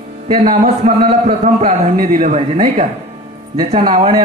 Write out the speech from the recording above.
त्या नामस्मरणाला प्रथम प्राधान्य दिलं पाहिजे, नाही का? ज्याच्या नावाने.